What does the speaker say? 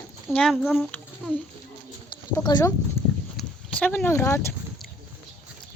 Я вам покажу. Це виноград.